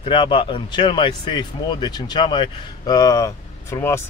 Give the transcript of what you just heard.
treaba în cel mai safe mod, deci în cea mai frumoasă.